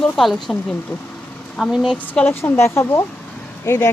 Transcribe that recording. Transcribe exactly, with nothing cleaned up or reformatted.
Collection কিন্তু। আমি next collection দেখাবো। এই দেখ।